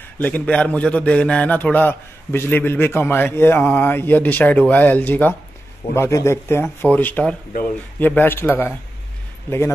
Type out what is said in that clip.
लेकिन यार मुझे तो देखना है ना, थोड़ा बिजली बिल भी कम आए। ये डिसाइड हुआ है LG का, बाकी देखते हैं। 4 स्टार डबल ये बेस्ट लगा है, लेकिन।